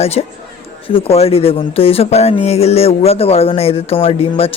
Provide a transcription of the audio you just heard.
আছে, শুধু কোয়ালিটি দেখুন। তো এইসব পায়রা নিয়ে গেলে উড়াতে পারবে না, এদের তোমার ডিম বাচ্চা।